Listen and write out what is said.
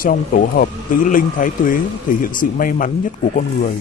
Trong tổ hợp tứ linh thái tuế thể hiện sự may mắn nhất của con người.